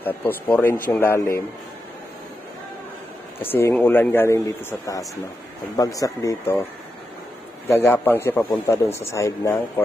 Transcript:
Tapos 4 inch yung lalim. Kasi yung ulan galing dito sa taas, no. Pagbagsak dito, gagapang siya papunta doon sa sahig ng